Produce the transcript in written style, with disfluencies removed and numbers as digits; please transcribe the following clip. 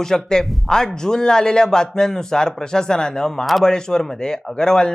शकते. 8 जूनला आलेल्या बातम्यांनुसार प्रशासनानं महाबळेश्वरमध्ये अगरवाल.